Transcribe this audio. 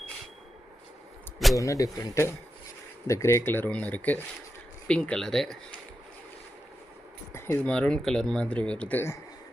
இது ஒன்று டிஃப்ரெண்ட்டு. இந்த க்ரே கலர் ஒன்று இருக்குது, பிங்க் கலரு, இது மரூன் கலர் மாதிரி வருது.